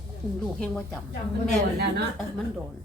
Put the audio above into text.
ลูกแฮงบ่จำ มันโดนแล้วเนาะ เออมันโดน